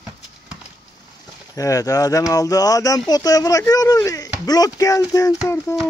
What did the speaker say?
Evet, Adem aldı. Adem potaya bırakıyor. Blok geldi en sonunda.